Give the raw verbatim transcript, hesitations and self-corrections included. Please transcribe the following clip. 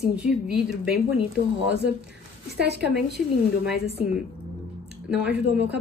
Assim, de vidro, bem bonito, rosa. Esteticamente lindo, mas assim, não ajudou o meu cabelo.